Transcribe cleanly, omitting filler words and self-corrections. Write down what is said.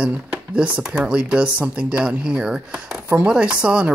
And this apparently does something down here. From what I saw in a